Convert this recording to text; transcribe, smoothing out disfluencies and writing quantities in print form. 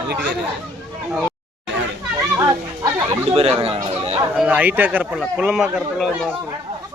வீட்டுக்காரு ரெண்டு பேரும் இறங்குறாங்க அதுல. அந்த ஹைட்டாக கருப்பில்ல, குள்ளமாக கருப்பில்ல, ஒரு புள்ள.